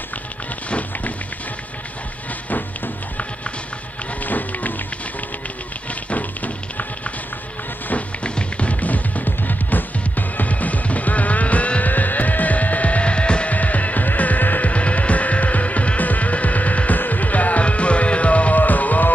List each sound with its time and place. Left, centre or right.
0.7 s music: left
4.2 s run: left
6.0 s music: left
7.9 s music: left